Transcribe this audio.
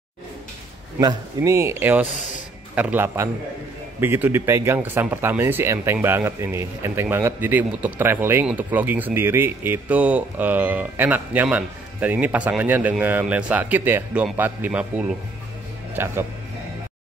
Nah, ini EOS R8. Begitu dipegang kesan pertamanya sih enteng banget ini, enteng banget. Jadi untuk traveling, untuk vlogging sendiri itu enak, nyaman. Dan ini pasangannya dengan lensa kit ya, 24-50. Cakep.